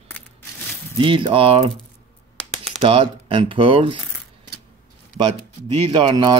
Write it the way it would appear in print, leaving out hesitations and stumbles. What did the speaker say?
These are stud and pearls, but these are not.